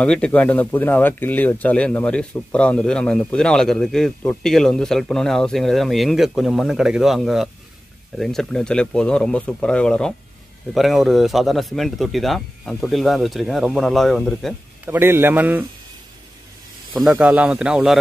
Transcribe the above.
வீட்டுக்கு வாங்கிட்டு வந்த புதினாவை கிள்ளி வச்சாலே இந்த மாதிரி சூப்பராக வந்துடுது. நம்ம இந்த புதினா வளர்க்குறதுக்கு தொட்டிகள் வந்து செலக்ட் பண்ணணும்னு அவசியம் கிடையாது. நம்ம எங்கே கொஞ்சம் மண் கிடைக்குதோ அங்கே அதை இன்சர்ட் பண்ணி வச்சாலே போதும், ரொம்ப சூப்பராகவே வளரும். இது பாருங்கள், ஒரு சாதாரண சிமெண்ட் தொட்டி தான். அந்த தொட்டியில் தான் இதை வச்சுருக்கேன். ரொம்ப நல்லாவே வந்திருக்கு. மற்றபடி லெமன் சுண்டைக்காயெல்லாம் பார்த்தீங்கன்னா உள்ளார.